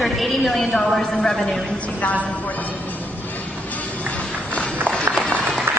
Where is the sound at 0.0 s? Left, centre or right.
Centre.